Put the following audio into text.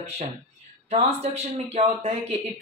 transduction में क्या होता है कि इट